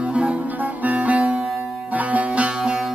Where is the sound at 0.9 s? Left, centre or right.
Right.